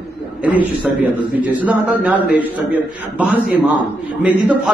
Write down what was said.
ریشہِ سفیدس بِچٲرِس۔ دَپان، ہتا مےٚ حظ ریشہِ سفید، بہٕ حظ امام، مےٚ دِ تہٕ۔